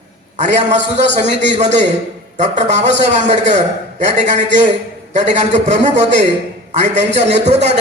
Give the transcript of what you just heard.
आणि या मसुदा समितीमध्ये डॉक्टर बाबासाहेब आंबेडकर या ठिकाणी ते त्या ठिकाणचे प्रमुख होते आणि त्यांच्या नेतृत्वात.